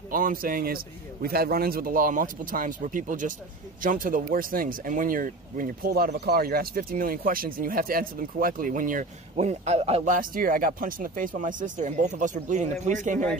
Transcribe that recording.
All I'm saying is we've had run-ins with the law multiple times where people just jump to the worst things, and when you're pulled out of a car, you're asked 50 million questions and you have to answer them correctly. Last year I got punched in the face by my sister and both of us were bleeding. The police came here and